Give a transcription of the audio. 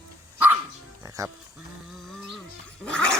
นะครับ